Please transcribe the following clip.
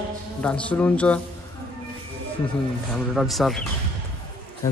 Dance सुरु हुन्छ। हाम्रो रवि सर।